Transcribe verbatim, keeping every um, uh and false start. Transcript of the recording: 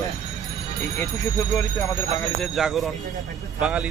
এই একুশে ফেব্রুয়ারিতে আমাদের বাঙালিদের জাগরণ, বাঙালি।